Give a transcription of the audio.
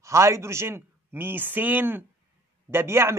هيدروجين، ميثين. ده بيعمل.